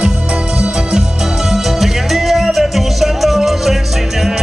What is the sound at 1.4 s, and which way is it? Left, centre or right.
Music, centre.